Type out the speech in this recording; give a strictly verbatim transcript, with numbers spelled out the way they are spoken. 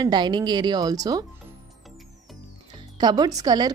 Dining area also. Cupboards colour.